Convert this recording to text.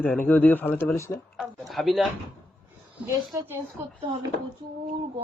নাকি ওইদিকে ফালাতে পারিস না? খাবি না? ড্রেসটা চেঞ্জ করতে হবে, প্রচুর।